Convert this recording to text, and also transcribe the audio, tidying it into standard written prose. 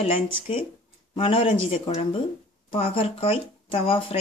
லஞ்சுக்கு மனோரஞ்சித குழம்பு, பாகற்காய் தவா ஃப்ரை.